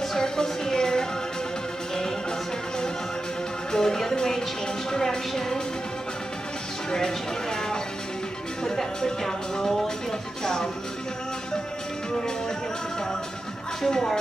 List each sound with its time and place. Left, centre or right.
0.1 s music: centre
3.7 s music: centre
4.9 s a woman's voice: centre
6.9 s a sound: centre
8.6 s a woman's voice: centre
13.8 s a woman's voice: centre